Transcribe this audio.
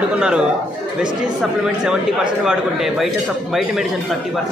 వాడుకున్నారు. Vestige supplement 70% వాడుకుంటే బయట మెడిసిన్ 30%.